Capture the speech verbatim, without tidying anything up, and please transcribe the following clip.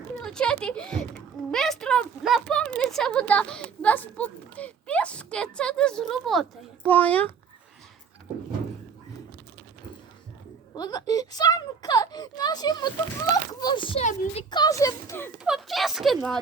Включити, быстро наповниться вода. Без подписки це не зработає. Понял. Воно, сам ка- наш мотоблок волшебний каже, подписки надо.